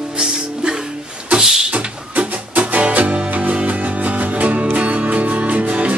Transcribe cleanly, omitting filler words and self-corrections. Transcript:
(no speech)